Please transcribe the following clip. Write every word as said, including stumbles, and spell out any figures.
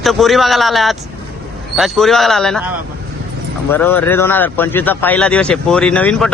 तर पोरी बघायला आलाय आज. आज पोरी बघायला आलाय ना? बरोबर रे. दोन हजार पंचवीसचा पहिला दिवस आहे, पोरी नवीन पट.